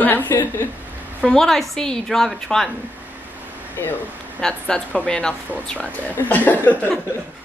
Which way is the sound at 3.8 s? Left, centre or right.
Left.